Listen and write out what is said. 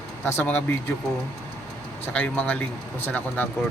Nasa mga video ko, saka yung mga link kung saan ako nag-order.